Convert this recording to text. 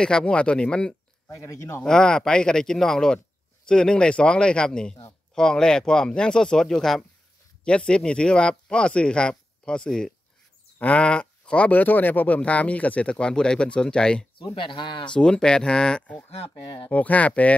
ครับ งัวตัวนี้มัน ไปก็ได้กินน่อง ไปก็ได้กินน่องโลด ซื้อหนึ่งได้สองเลยครับนี่ ครับ ท้องแรกพร้อม ยังสดๆ อยู่ครับ 70 นี่ถือว่าพอซื้อครับ พอซื้อ ขอเบอร์โทรเนี่ยพ่อเบิ่ม ถ้ามีเกษตรกรผู้ใดเพิ่นสนใจ 085 085 658 658